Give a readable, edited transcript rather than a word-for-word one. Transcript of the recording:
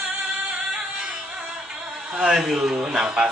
Aduh, napas.